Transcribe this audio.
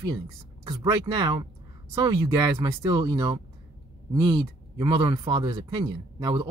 Feelings. Because right now, some of you guys might still, you know, need your mother and father's opinion. Now, with